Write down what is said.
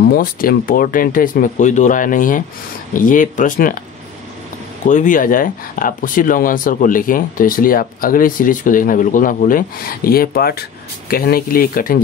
Most important है, इसमें कोई दो राय नहीं है। ये प्रश्न कोई भी आ जाए आप उसी लॉन्ग आंसर को लिखें, तो इसलिए आप अगली सीरीज को देखना बिल्कुल ना भूलें। यह पाठ कहने के लिए कठिन।